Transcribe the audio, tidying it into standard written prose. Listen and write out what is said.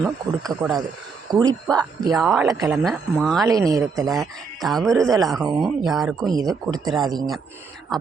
கொடுக்கக்கூடாது. குறிப்பாக வியாழக்கிழமை மாலை நேரத்தில் தவறுதலாகவும் யாருக்கும் இதை கொடுத்துறாதீங்க.